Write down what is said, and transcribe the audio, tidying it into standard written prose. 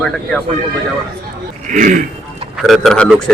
100% आपण तो बजावत. खरं तर हा लोकशाही.